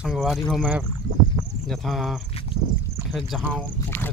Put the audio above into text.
संगवारी हो, मैं जथा खेत जहाँ वो खेत।